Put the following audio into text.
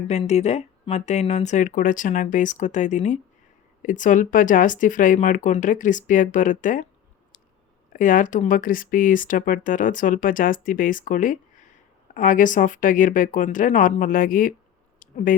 ಬೆಂದಿದೆ. ಮತ್ತು ಇನ್ನೊಂದು ಸೈಡ್ ಕೂಡ ಚೆನ್ನಾಗಿ ಬೇಯಿಸ್ಕೊತಾ ಇದ್ದೀನಿ. ಇದು ಸ್ವಲ್ಪ ಜಾಸ್ತಿ ಫ್ರೈ ಮಾಡಿಕೊಂಡ್ರೆ ಕ್ರಿಸ್ಪಿಯಾಗಿ ಬರುತ್ತೆ. ಯಾರು ತುಂಬ ಕ್ರಿಸ್ಪಿ ಇಷ್ಟಪಡ್ತಾರೋ ಅದು ಸ್ವಲ್ಪ ಜಾಸ್ತಿ ಬೇಯಿಸ್ಕೊಳ್ಳಿ. ಹಾಗೆ ಸಾಫ್ಟಾಗಿರಬೇಕು ಅಂದರೆ ನಾರ್ಮಲಾಗಿ.